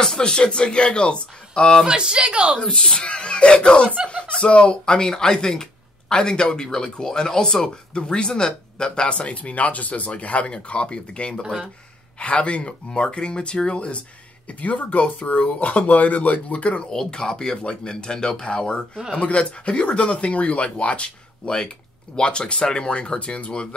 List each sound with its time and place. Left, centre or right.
0.2 s speech: left
1.9 s speech: right
2.7 s speech: left
9.0 s speech: left
9.4 s speech: left
14.5 s speech: left
17.0 s speech: left
19.7 s speech: left
20.0 s speech: left
21.5 s speech: left